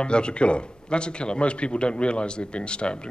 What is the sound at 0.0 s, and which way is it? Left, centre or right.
Speech, left.